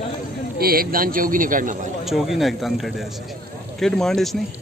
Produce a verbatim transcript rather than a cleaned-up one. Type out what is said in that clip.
ये एक दान चौकी ने कढना भाई। चौकी ने एक दांद कड्ढिया सी। केह् डिमांड इसनी?